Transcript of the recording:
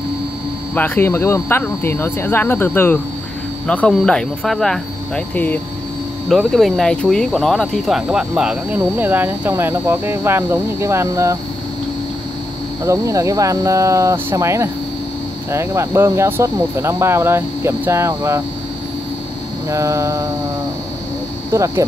Và khi mà cái bơm tắt thì nó sẽ giãn nó từ từ, nó không đẩy một phát ra. Đấy, thì đối với cái bình này chú ý của nó là thi thoảng các bạn mở các cái núm này ra nhé. Trong này nó có cái van giống như cái van, nó giống như là cái van xe máy này. Đấy, các bạn bơm cái áp suất 1,5 bar vào đây kiểm tra, hoặc là tức là kiểm.